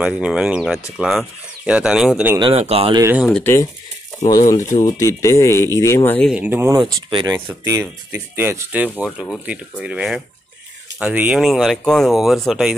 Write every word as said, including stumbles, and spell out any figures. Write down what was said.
மாதிரி இனிமேல் நீங்கள் வச்சுக்கலாம். இதை தண்ணி ஊற்றுனீங்கன்னா நான் காலையில் வந்துட்டு முதல் வந்துட்டு ஊற்றிட்டு இதே மாதிரி ரெண்டு மூணு வச்சுட்டு போயிடுவேன். சுற்றி சுற்றி சுற்றி வச்சுட்டு போட்டு ஊற்றிட்டு போயிடுவேன். அது ஈவினிங் வரைக்கும் அது ஒவ்வொரு சொட்டாக. இது.